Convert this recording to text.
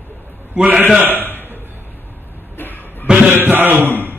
والعداء بدل التعاون.